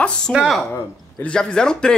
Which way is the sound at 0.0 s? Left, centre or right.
Centre.